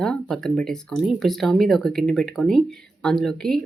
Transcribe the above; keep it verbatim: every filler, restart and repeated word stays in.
పక్కన పెట్టేసుకొని ఇప్పుడు స్టవ్ మీద ఒక గిన్నె పెట్టుకొని అందులోకి.